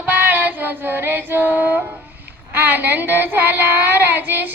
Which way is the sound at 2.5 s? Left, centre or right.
Right.